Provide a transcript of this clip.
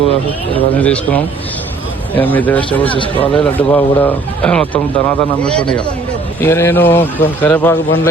ఇవన్నీ తీసుకున్నాం. ఇక మిగతా వెజిటేబుల్స్ తీసుకోవాలి. లడ్డు బాబు కూడా మొత్తం ధనాధన అమ్మేస్తుంది. ఇక నేను కరివేపాకు బండ్లు.